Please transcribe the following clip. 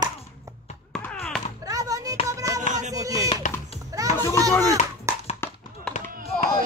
Μπράβο Νίκο, μπράβο Βασίλη! Μπράβο Γιώργο!